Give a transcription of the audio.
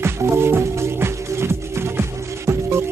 (no speech)